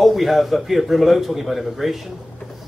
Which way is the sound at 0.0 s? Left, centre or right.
Centre.